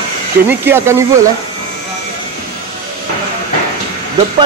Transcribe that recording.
Okay, ni Kia Carnival eh. Depan.